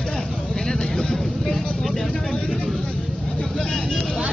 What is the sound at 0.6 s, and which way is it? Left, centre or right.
Vehicle, centre.